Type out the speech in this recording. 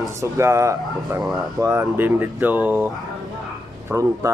Suga, butang na kuan, beam didto, frontal.